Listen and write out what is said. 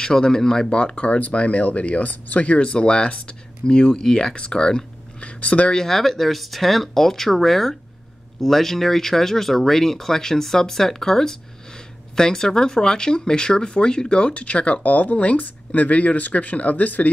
Show them in my bought cards by mail videos. So here's the last Mew EX card. So there you have it. There's 10 ultra rare Legendary Treasures or Radiant Collection subset cards. Thanks everyone for watching. Make sure before you go to check out all the links in the video description of this video.